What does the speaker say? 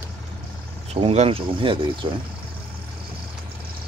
소금 간을 조금 해야 되겠죠.